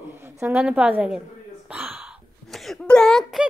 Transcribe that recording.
So I'm gonna pause again. Black.